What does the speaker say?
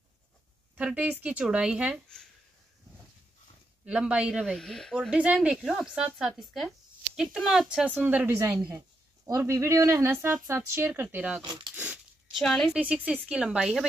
30 इसकी चौड़ाई है, लंबाई रहेगी। और डिजाइन देख लो आप साथ साथ इसका, कितना अच्छा सुंदर डिजाइन है। और भी वीडियो ने है ना साथ साथ शेयर करते रहा करो। 46 इसकी लंबाई है।